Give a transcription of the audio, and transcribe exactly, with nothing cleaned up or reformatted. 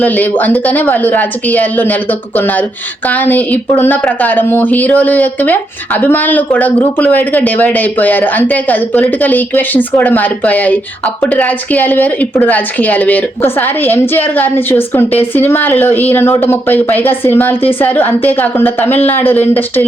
లేవు. అందుకనే వాళ్ళు రాజకీయాల్లో నిలదొక్కున్నారు. కానీ ఇప్పుడున్న ప్రకారము హీరోలు ఎక్కువే, అభిమానులు కూడా గ్రూపుల వైడ్గా డివైడ్ అయిపోయారు. అంతేకాదు, పొలిటికల్ ఈక్వేషన్స్ కూడా మారిపోయాయి. అప్పటి రాజకీయాలు వేరు, ఇప్పుడు రాజకీయాలు వేరు. ఒకసారి ఎంజీఆర్ గారిని చూసుకుంటే సినిమాలలో ఈయన నూట ముప్పైకి పైగా సినిమాలు తీశారు. అంతేకాకుండా తమిళనాడు ఇండస్ట్రీ.